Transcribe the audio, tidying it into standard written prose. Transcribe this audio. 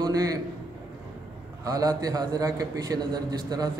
उन्होंने हालात हाज़िरा के पेश नज़र जिस तरह से।